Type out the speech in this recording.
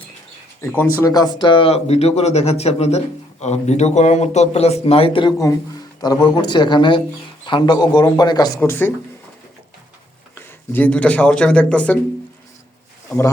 এই কনসোলের কাজটা ভিডিও করে দেখাচ্ছি আপনাদের। ভিডিও করার মতো প্লাস নাই এরকম, তারপর করছি। এখানে ঠান্ডা ও গরম পানি কাজ করছি। যে দুইটা শাওয়ার চাবি দেখতেছেন আমরা।